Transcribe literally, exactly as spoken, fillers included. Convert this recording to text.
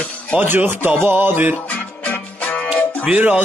Acık da bavir. Biraz.